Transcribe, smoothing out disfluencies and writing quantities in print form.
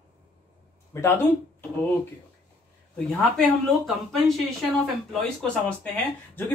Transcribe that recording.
मिटा दूं? Okay okay. तो यहां पे हम लोग compensation of employees को समझते हैं, जो कि।